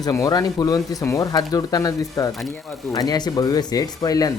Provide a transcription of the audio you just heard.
समोर आणि फुलवंती समोर हात जोडताना दिसतात आणि असे भव्य सेट्स पहिल्यांदा.